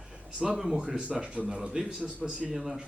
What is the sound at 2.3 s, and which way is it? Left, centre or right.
Speech, right.